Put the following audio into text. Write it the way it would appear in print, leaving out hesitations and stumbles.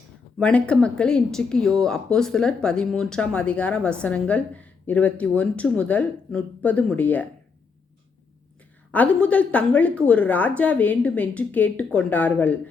வணக்க மக்களே, இன்றைக்கு அப்போஸ்தலர் 13ஆம் அதிகாரம் வசனங்கள் 21 முதல் 30 முடிய. அது முதல் தங்களுக்கு ஒரு ராஜா வேண்டும் என்று கேட்டுக்கொண்டார்கள்.